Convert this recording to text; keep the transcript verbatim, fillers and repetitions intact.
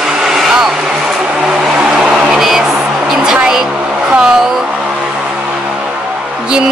Oh, it is in Thai called ยิม.